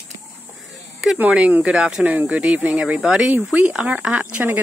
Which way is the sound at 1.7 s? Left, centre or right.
Centre.